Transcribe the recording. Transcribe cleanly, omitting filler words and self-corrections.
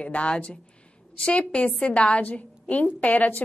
Tipicidade, imperatividade.